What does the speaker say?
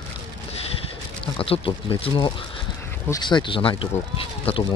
なんかちょっと別の公式サイトじゃないとこだと思う。